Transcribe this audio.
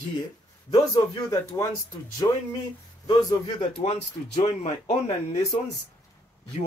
Here, those of you that wants to join me, those of you that wants to join my online lessons, you